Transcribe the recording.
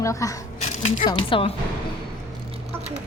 แล้วค่ะอีกสองซอง Okay.